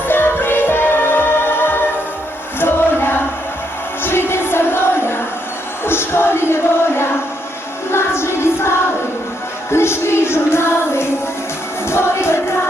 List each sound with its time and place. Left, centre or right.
0.1 s music: left